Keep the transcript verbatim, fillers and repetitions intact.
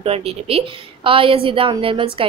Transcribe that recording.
Twenty rupee. S, இதுதான் வந்து Nirmal sky.